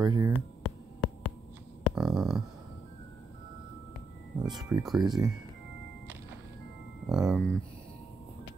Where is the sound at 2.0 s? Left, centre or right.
Centre.